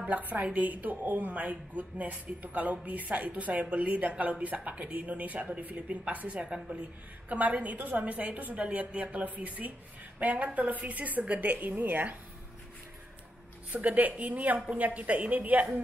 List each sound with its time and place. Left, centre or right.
0.3 s a woman's voice: right
13.7 s a woman's voice: right